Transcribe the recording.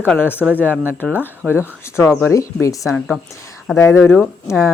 കളേഴ്സുകൾ ചേർന്നിട്ടുള്ള ഒരു സ്ട്രോബെറി ബീഡ്സാണ് കേട്ടോ. അതായത് ഒരു